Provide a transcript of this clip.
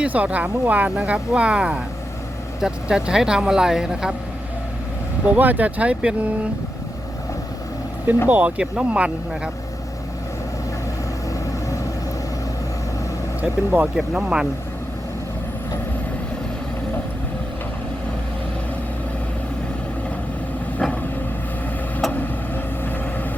ที่สอบถามเมื่อวานนะครับว่า จะใช้ทำอะไรนะครับ บอกว่าจะใช้เป็นบ่อเก็บน้ำมันนะครับ ใช้เป็นบ่อเก็บน้ำมัน